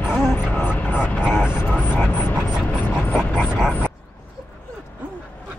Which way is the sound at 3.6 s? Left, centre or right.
Centre.